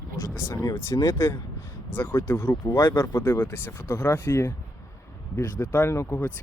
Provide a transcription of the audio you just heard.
Можете самі оцінити. Заходьте в групу Viber, подивитися фотографії. Більш детально, кого цікавить.